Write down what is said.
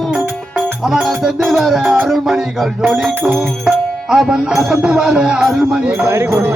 அவன் அசந்து வர அருள்மணிகள் ஜொலிக்கும். அவன் அசந்து வர அருள்மணிகள்.